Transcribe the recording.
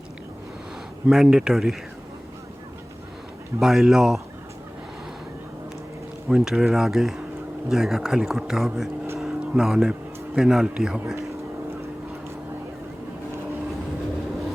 Mandatory by ল, উইন্টারের আগে জায়গা খালি করতে হবে, না হলে পেনাল্টি হবে।